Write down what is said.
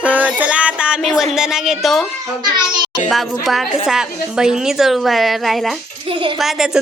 चला आता आम्ही वंदना घेतो. बाबू पहा कसा बहिणीजवळ उभा राहिला. पहा त्याचं.